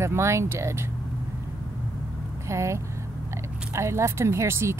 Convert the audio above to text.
Of mine did. Okay, I left them here so you